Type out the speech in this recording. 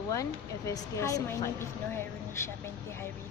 1 FSK Hi, my name is Nur Hairunisha binti Hairi.